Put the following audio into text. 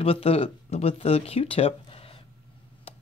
With the Q-tip.